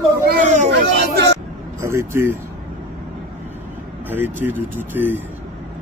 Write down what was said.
Arrêtez. Arrêtez de douter.